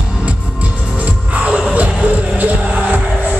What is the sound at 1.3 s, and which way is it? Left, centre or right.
Music, right.